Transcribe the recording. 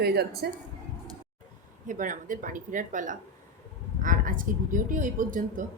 হয়ে যাচ্ছে। এবার আমাদের বাড়ি ফেরার পালা। আর আজকের ভিডিওটি ওই পর্যন্ত।